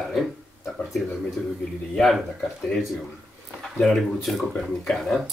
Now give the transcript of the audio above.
A partire dal metodo galileiano, da Cartesio, dalla rivoluzione copernicana.